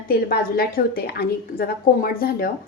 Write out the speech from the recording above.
तेल बाजूला ठेवते आणि जरा कोमट झालं.